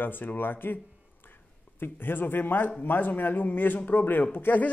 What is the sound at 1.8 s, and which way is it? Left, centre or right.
Speech, left.